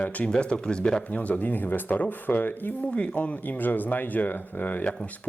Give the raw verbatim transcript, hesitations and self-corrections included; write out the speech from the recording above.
Czy inwestor, który zbiera pieniądze od innych inwestorów i mówi on im, że znajdzie jakąś spółkę,